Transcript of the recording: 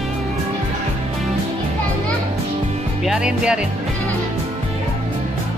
Biarin, biarin.